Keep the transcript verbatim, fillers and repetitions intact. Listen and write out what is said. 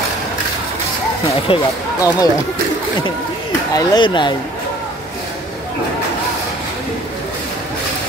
ឃើញអត់ឡមើលហើយលឿនហើយ។